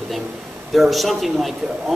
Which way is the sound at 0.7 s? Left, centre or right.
Centre.